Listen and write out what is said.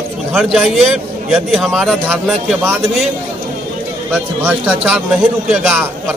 सुधर जाइए। यदि हमारा धरना के बाद भी भ्रष्टाचार नहीं रुकेगा।